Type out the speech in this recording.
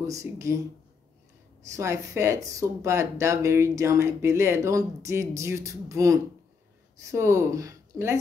Again. So I felt so bad that very day, and my belle I don dey due to born. So like.